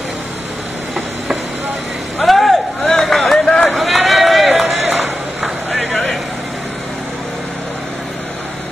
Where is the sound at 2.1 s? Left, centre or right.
Centre.